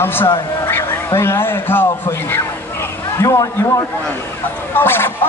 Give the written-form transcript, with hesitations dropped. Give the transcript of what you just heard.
I'm sorry. Baby, I had called for you. You want, oh.